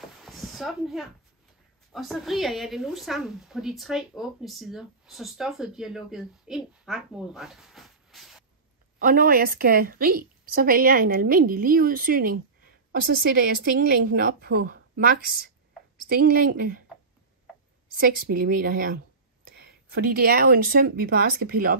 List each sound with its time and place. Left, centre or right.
0.2 s a sound: centre
1.9 s a woman's voice: centre
9.0 s a woman's voice: right
18.3 s a woman's voice: right